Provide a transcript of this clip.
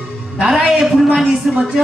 나라에 불만이 있으면 어쩌?